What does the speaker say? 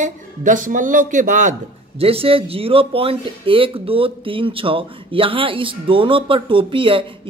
दशमलव के बाद जैसे 0.1236, यहाँ इस दोनों पर टोपी है।